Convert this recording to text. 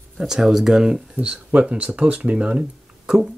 That's how his weapon's supposed to be mounted. Cool.